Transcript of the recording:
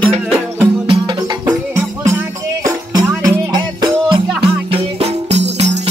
तुम लाडले खुदा के प्यारे हैं दो जहां के।